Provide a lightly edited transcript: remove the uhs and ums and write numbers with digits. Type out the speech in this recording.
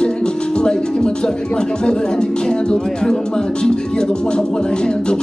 Light in my dark, my never-ending candle. The girl of my dreams, yeah, the one I wanna handle.